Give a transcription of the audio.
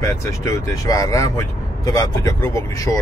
Perces töltés vár rám, hogy tovább tudjak robogni.